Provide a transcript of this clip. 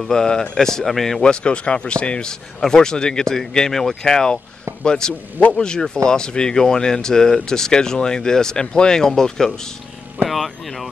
Of West Coast Conference teams. Unfortunately, didn't get to game in with Cal. But what was your philosophy going into scheduling this and playing on both coasts? Well, you know,